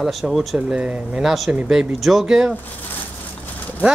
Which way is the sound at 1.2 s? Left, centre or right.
Centre.